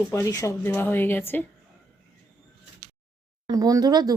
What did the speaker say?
সুপারি সব দেওয়া হয়ে গেছে। বন্ধুরা।